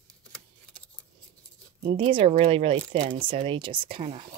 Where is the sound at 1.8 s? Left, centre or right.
Centre.